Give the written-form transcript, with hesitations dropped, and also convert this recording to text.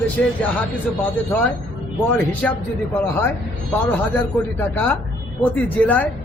দেশে যাহা কিছু বাজেট হয়, গড় হিসাব যদি করা হয় 12,000 কোটি টাকা প্রতি জেলায়।